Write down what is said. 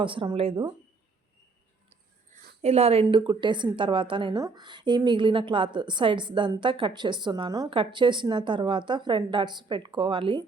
అవసరం లేదు. ఇలా రెండు కుట్టేసిన తర్వాత నేను ఈ మిగిలిన క్లాత్ సైడ్స్ దంతా కట్ చేస్తున్నాను. కట్ చేసిన తర్వాత ఫ్రంట్ డాట్స్ పెట్టుకోవాలి.